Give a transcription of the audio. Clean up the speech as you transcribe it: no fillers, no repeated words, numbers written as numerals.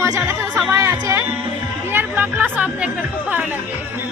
মজা দেখেন সবাই আছে। বিয়ের ব্লগগুলো সব দেখবেন, খুব ভালো লাগবে।